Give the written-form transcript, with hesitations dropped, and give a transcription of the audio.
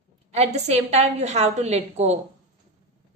At the same time, you have to let go.